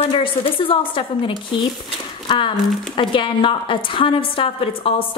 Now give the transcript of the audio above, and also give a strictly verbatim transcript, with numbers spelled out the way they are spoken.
So this is all stuff I'm gonna keep. Um, again, not a ton of stuff, but it's all stuff.